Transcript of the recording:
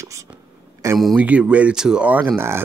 And when we get ready to organize,